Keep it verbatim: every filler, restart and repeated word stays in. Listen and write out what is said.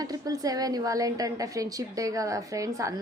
Triple seven. ఇవాళ ఏంటంటే friendship day కదా ఫ్రెండ్స్.